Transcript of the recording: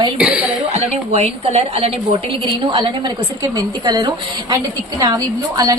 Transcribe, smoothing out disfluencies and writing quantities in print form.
Royal blue colour, అలానే wine colour, అలానే bottle green, అలానే మనకి వచ్చరికి మెంతి colour and thick navy blue, అలానే.